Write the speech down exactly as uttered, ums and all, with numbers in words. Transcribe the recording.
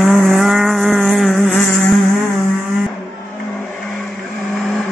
(no speech)